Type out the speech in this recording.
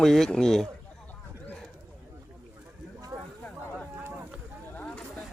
อีกนี่